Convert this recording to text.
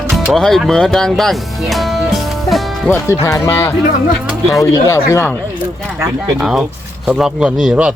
ขอให้เหมือดังบ้าง งวดที่ผ่านมา เข้าอีกแล้วพี่น้อง เอาสำหรับงวดนี้รอด